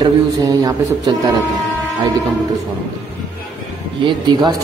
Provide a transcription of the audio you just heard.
Interviews हैं, यहाँ पे सब चलता रहता है IT computers वालों में। ये दीघा।